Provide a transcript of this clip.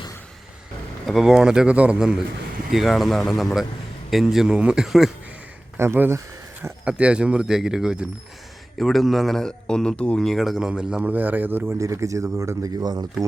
അപ്പോൾ ബോണറ്റൊക്കെ തുറന്നിട്ടുണ്ട്. ഈ കാണുന്നതാണ് നമ്മുടെ എൻജിൻ റൂം. അപ്പോൾ ഇത് അത്യാവശ്യം വൃത്തിയാക്കിയിട്ടൊക്കെ വെച്ചിട്ടുണ്ട്. ഇവിടെ ഒന്നും അങ്ങനെ ഒന്നും തൂങ്ങി കിടക്കണമെന്നില്ല. നമ്മൾ വേറെ ഏതൊരു വണ്ടിയിലൊക്കെ ചെയ്തപ്പോൾ ഇവിടെ എന്തൊക്കെയോ വാങ്ങണം.